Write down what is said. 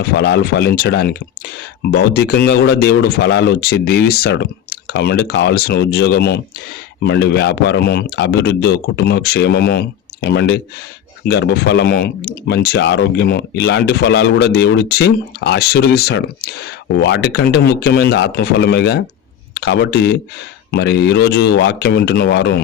ఫలాలు ఫలించడానికి భౌతికంగా కూడా దేవుడు ఫలాలు వచ్చి దీవిస్తాడు. కాబట్టి కావాల్సిన ఉద్యోగము, ఏమండి వ్యాపారము, అభివృద్ధి, కుటుంబ క్షేమము, ఏమండి గర్భఫలము, మంచి ఆరోగ్యము, ఇలాంటి ఫలాలు కూడా దేవుడిచ్చి ఆశీర్వదిస్తాడు. వాటికంటే ముఖ్యమైనది ఆత్మఫలమేగా. కాబట్టి మరి ఈరోజు వాక్యం వింటున్న వారు.